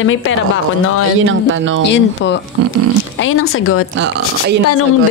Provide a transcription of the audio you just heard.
May pera ba ako noon? Ayun ang tanong. Yun po. Ayun ang sagot. Oo, ayun ang Tanong sagot.